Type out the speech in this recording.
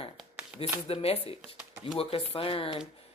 This is the message. You were concerned.